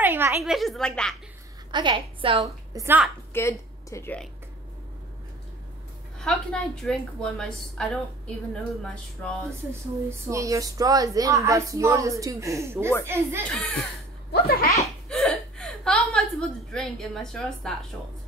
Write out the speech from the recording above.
My English is like that. Okay, so it's not good to drink. How can I drink when I don't even know my straw? This is soy sauce. Yeah, your straw is in, but yours is too short. This is it. What the heck? How am I supposed to drink if my straw is that short?